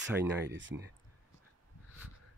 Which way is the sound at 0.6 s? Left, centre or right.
Right.